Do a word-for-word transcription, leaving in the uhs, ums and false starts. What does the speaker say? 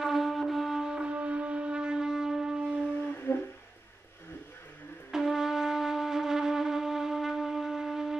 (no speech)